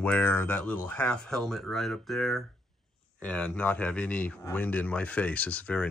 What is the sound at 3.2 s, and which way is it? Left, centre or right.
Speech, centre.